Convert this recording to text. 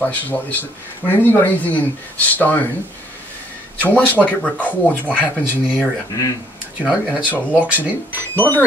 Places like this, that whenever you've got anything in stone, it's almost like it records what happens in the area, you know, and it sort of locks it in. Not a very